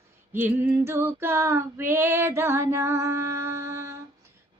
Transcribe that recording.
ఎందుకా వేదన?